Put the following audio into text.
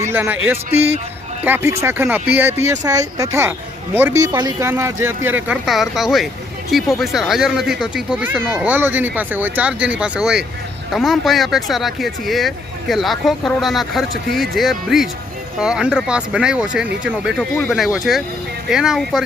જિલ્લાના SP, traffic શાખાના PI, PSI તથા મોરબી પાલિકાના જે અત્યારે કરતા હરતા હોય, ચીફ ઓફિસર હાજર નથી તો ચીફ ઓફિસરનો હવાલો જેની પાસે હોય, ચાર્જ જેની પાસે હોય, તમામ પાસે અપેક્ષા રાખીએ છીએ કે લાખો કરોડોના ખર્ચથી જે બ્રિજ અંડરપાસ બનાવ્યો છે, નીચેનો બેઠો પુલ બનાવ્યો છે, એના ઉપર.